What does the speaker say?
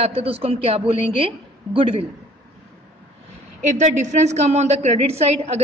आता है तो उसको हम क्या बोलेंगे? Goodwill. If the difference come on the credit side, अगर